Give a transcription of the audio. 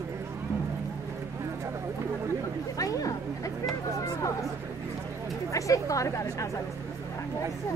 I am. I actually thought about it as I was.